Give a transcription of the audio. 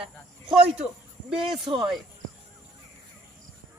হয়তো বেশ হয়।